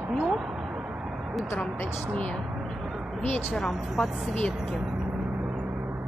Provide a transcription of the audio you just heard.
Днем, утром точнее, вечером в подсветке.